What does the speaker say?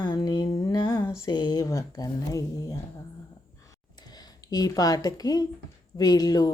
నిన్న సేవకనయ్యా. ఈ పాటకి వీళ్ళు.